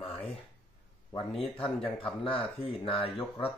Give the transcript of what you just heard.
หมาย วันนี้ท่านยังทำหน้าที่นายกรัฐ